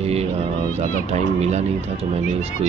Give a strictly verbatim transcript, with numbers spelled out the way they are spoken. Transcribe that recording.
ज़्यादा टाइम मिला नहीं था तो मैंने इसको।